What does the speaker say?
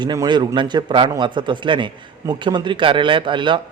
योजनेमुळे रुग्णांचे प्राण वाचत असल्याने मुख्यमंत्री कार्यालयात आलेला.